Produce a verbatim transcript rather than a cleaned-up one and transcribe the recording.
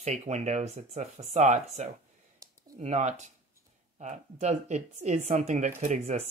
Fake windows, it's a facade, so not, uh, does it is something that could exist.